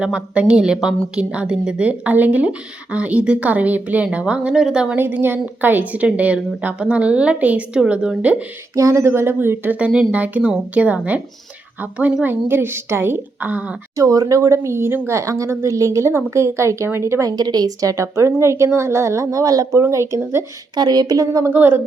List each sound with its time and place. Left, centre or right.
0.0 s a woman's voice: centre
4.9 s a woman's voice: right
8.7 s a woman's voice: right
9.1 s a woman's voice: right
9.7 s a woman's voice: centre
13.9 s a woman's voice: right
17.3 s a woman's voice: right
19.8 s a woman's voice: right
20.7 s a woman's voice: right
21.4 s a woman's voice: right